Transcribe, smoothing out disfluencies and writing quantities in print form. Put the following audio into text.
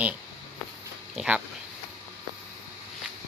นี่ครับ